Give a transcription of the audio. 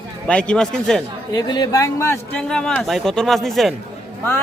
ভাই কি মাছ কিনছেন? এগুলি বাইং মাছ, ট্যাংরা মাছ। ভাই কত মাছ নিছেন?